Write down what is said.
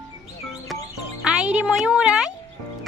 আয় রে ময়ূর আয়।